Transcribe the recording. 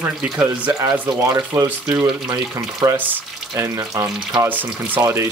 Because as the water flows through, it may compress and cause some consolidation.